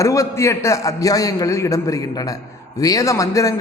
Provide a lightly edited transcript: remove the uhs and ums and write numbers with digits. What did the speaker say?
68 அத்தியாயங்களில் இடம்பெறுகின்றன. வேத மந்திரங்கள்.